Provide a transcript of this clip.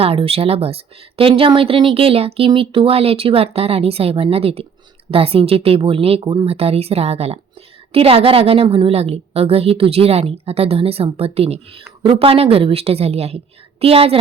आडोशाला बस. त्यांच्या मैत्रिणी गेल्या की मी तू आल्याची वार्ता राणीसाहेबांना देते. दासींचे ते बोलणे ऐकून म्हातारीस राग आला. ती रागारागानं म्हणू लागली, अगं ही तुझी राणी आता धनसंपत्तीने रूपानं गर्विष्ठ झाली आहे. ती आज.